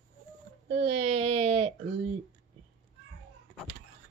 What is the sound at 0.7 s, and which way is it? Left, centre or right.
A woman's voice, right.